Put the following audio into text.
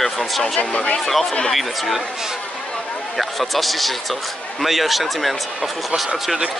Van Samson Marie. Vooral van Marie natuurlijk. Ja, fantastisch is het toch? Mijn jeugdsentiment. Maar vroeger was het natuurlijk.